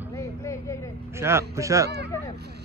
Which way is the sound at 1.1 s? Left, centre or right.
Centre.